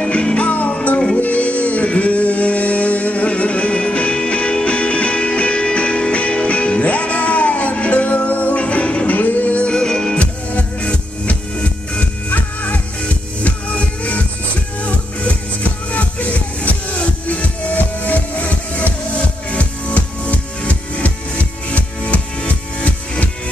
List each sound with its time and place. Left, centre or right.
0.0 s music: centre
9.7 s music: centre